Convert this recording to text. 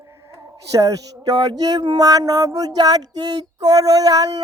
শ্রেষ্ঠ জীব মানব জাতি করো।